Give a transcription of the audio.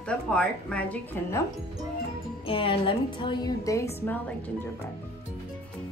The park, Magic Kingdom. And let me tell you, they smell like gingerbread.